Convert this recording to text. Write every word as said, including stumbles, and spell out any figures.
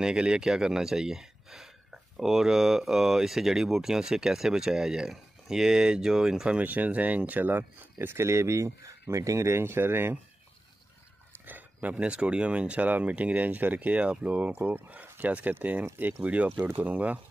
के लिए क्या करना चाहिए और इसे जड़ी बूटियों से कैसे बचाया जाए। ये जो इन्फॉर्मेशन हैं इंशाल्लाह इसके लिए भी मीटिंग अरेंज कर रहे हैं। मैं अपने स्टूडियो में इंशाल्लाह मीटिंग अरेंज करके आप लोगों को क्या कहते हैं एक वीडियो अपलोड करूँगा।